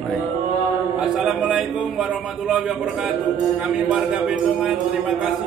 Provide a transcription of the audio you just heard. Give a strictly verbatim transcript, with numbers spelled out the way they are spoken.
Assalamualaikum warahmatullahi wabarakatuh. Kami warga Bendungan terima kasih.